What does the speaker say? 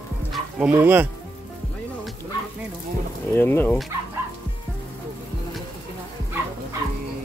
Mamunga. Ayan na oh.